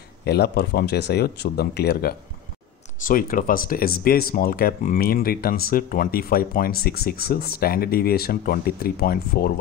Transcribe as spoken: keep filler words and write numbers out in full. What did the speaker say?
ఎలా పర్ఫామ్ చేశాయో చూద్దాం క్లియర్గా. సో ఇక్కడ first S B I small cap mean returns twenty five point six six, standard deviation twenty three point four.